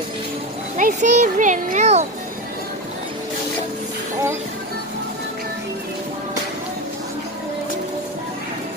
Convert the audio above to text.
My favorite milk.